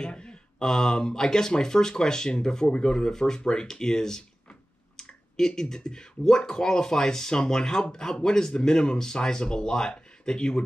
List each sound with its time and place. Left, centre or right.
0.0 s speech: left